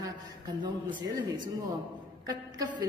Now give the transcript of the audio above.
Kan lo hmu zel a nih chu maw ka fel.